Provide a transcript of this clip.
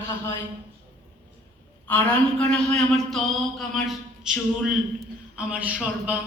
হয়, আড়াল করা হয় আমার ত্বক, আমার চুল, আমার সর্বাঙ্গ।